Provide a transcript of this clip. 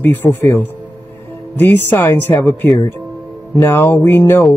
Be fulfilled. These signs have appeared. Now we know.